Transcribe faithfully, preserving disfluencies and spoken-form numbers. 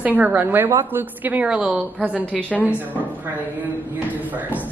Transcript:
Her runway walk. Luke's giving her a little presentation. Okay, so Carly, you, you do first.